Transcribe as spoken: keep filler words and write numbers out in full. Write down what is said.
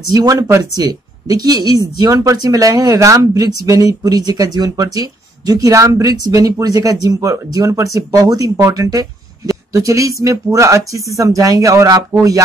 जीवन परिचय। देखिए इस जीवन परिचय में लाए हैं राम वृक्ष बेनीपुरी जी का जीवन परिचय, जो कि राम वृक्ष बेनीपुरी जी का जीवन परिचय बहुत ही इंपॉर्टेंट है। तो चलिए इसमें पूरा अच्छे से समझाएंगे और आपको।